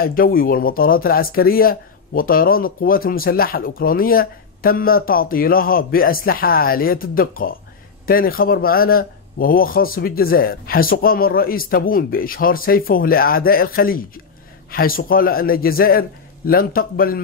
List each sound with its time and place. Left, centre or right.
0.0 s speech: left